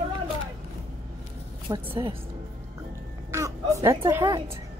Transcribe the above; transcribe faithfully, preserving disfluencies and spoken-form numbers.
What's this? That's a hat.